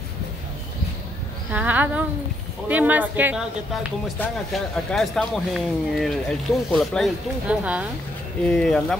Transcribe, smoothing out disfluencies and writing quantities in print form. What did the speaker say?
Ajá, don Dimas, Hola, hola, ¿qué tal? ¿Qué tal? ¿Cómo están? Acá estamos en el Tunco, la playa del Tunco. Ajá. Andamos.